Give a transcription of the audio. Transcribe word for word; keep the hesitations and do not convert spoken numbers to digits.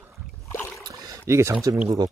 이게 장점인 것 같고.